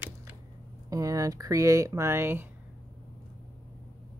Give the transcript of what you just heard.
And create my